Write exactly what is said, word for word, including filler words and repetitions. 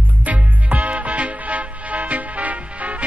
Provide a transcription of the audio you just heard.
(no speech)